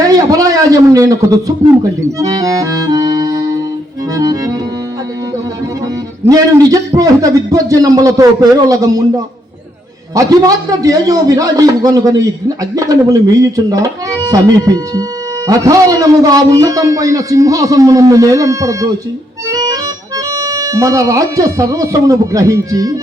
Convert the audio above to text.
అపరాయాజము నేను ఒక దుస్వప్నము కంటిని. నేను నిజప్రోహిత విద్వజ్జనములతో పేరోలగముండా అతిమాత్ర తేజో విరాజీ కనుకను అగ్నికణములు మీయుచుండా సమీపించి అకారణముగా ఉన్నతంపైన సింహాసనమునందు నేలంపడదోచి మన రాజ్య సర్వస్వమును గ్రహించి.